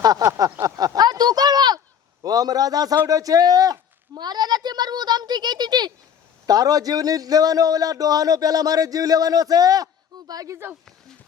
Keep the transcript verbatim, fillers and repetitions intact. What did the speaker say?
આ તું કોણ હો? ઓમ રાજા સાવડો છે. મારે નથી મરવું, તમથી કહેતી હતી. તારો જીવ નહીં લેવાનો, ઓલા ડોહાનો પેલા મારે જીવ લેવાનો છે. હું ભાગી જાઉં.